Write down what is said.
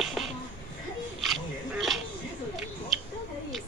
沙发可以，窗帘、鞋子、床都可以。